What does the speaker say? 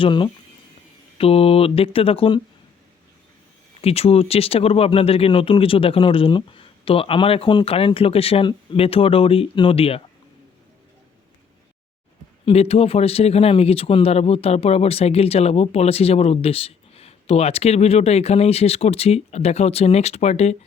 জন্য। তো দেখতে থাকুন, কিছু চেষ্টা করব আপনাদেরকে নতুন কিছু দেখানোর জন্য। তো আমার এখন কারেন্ট লোকেশান বেথুয়াডহরি, নদিয়া। বেথুয়া ফরেস্টের এখানে আমি কিছুক্ষণ দাঁড়াবো, তারপর আবার সাইকেল চালাবো পলাশি যাওয়ার উদ্দেশ্যে। তো আজকের ভিডিওটা এখানেই শেষ করছি, দেখা হচ্ছে নেক্সট পার্টে।